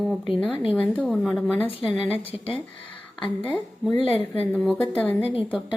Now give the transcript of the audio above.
அப்படின்னா நீ வந்து உன்னோட மனசில் நினச்சிட்டு அந்த முள்ளில் இருக்கிற அந்த முகத்தை வந்து நீ தொட்ட.